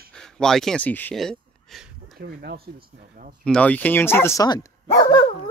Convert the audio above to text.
Wow, you can't see shit. Can we now see the snow? Now? No, you can't even see the sun.